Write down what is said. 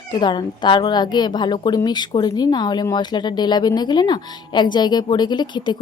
তো দাঁড়ান, তার আগে ভালো করে মিক্স করে নিই, না হলে মশলাটা ডেলা বেঁধে গেলে না এক জায়গায় পড়ে গেলে খেতে।